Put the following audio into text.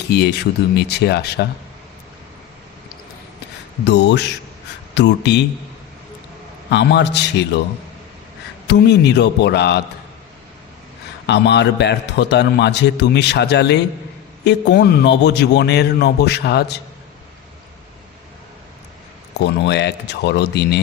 দেখিয়ে শুধু মিছে আশা। দোষ ত্রুটি আমার ছিল, তুমি নিরপরাধ। আমার ব্যর্থতার মাঝে তুমি সাজালে এ কোন নবজীবনের নবসাজ। কোনো এক ঝড়ো দিনে।